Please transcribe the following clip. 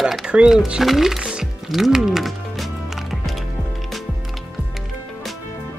Our cream cheese.